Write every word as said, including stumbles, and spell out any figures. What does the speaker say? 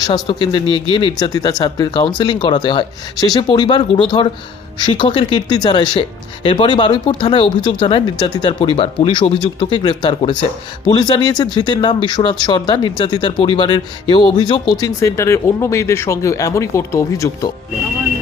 স্বাস্থ্যকেন্দ্রে নিয়ে গিয়ে নির্যাতিতা ছাত্রীর কাউন্সেলিং করাতে হয়। শেষে পরিবার গুণধর শিক্ষকের কীর্তি জানায় সে। এরপরই বারুইপুর থানায় অভিযোগ জানায় নির্যাতিতার পরিবার। পুলিশ অভিযুক্তকে গ্রেফতার করেছে। পুলিশ জানিয়েছে, ধৃতের নাম বিশ্বনাথ সর্দার। নির্যাতিতার পরিবারের এও অভিযোগ, কোচিং সেন্টারের অন্য মেয়েদের সঙ্গেও এমনই করত অভিযুক্ত। আমার।